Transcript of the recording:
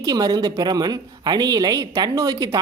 மருந்து பிரமன் அணியிலை தன்னோய்க்கு.